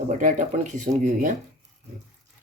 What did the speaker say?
बटाटा पण खिसून घेऊया.